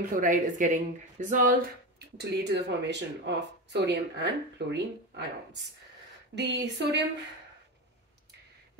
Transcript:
Chloride is getting dissolved to lead to the formation of sodium and chlorine ions. The sodium